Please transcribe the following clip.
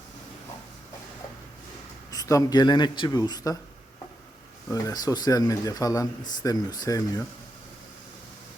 Ustam gelenekçi bir usta. Öyle sosyal medya falan istemiyor, sevmiyor.